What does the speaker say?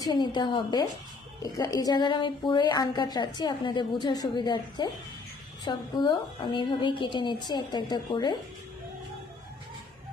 নিতে হবে। এই জায়গাটা আমি পুরোই আনকাট রাখছি আপনাদের বোঝার সুবিধার্থে। সবগুলো আমি এভাবেই কেটে নিচ্ছি একটা একটা করে।